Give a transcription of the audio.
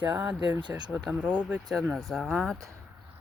Дивимося, що там робиться, назад.